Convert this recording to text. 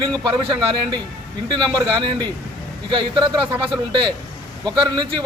Building permission కానివ్వండి, ఇంటి number కానివ్వండి, ఇక ఇతరత్ర సమస్యలు ఉంటే ఒకరి నుంచి.